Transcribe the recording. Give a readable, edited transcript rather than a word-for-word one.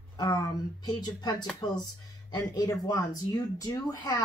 Page of Pentacles and Eight of Wands. You do